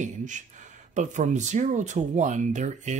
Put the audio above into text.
But from 0 to 1, there